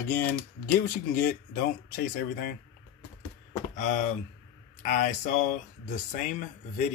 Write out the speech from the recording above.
Again, get what you can get. Don't chase everything. I saw the same video.